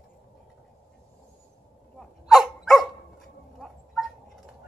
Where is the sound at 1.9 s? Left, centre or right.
Centre.